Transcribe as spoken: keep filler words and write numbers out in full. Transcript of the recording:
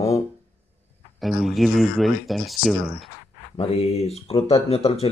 And we give you great thanksgiving. మరి కృతజ్ఞతలు.